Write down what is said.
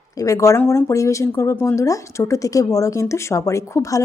এবার গরম গরম পরিবেশন করবো বন্ধুরা, ছোটো থেকে বড় কিন্তু সবারই খুব ভালো।